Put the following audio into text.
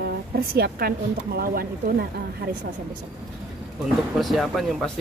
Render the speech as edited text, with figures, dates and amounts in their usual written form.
Persiapkan untuk melawan itu hari Selasa besok? Untuk persiapan yang pasti.